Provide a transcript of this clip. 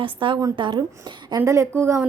ఉంటారు. ఎండలు ఎక్కువగా.